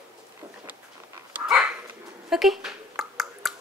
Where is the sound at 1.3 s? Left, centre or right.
Centre.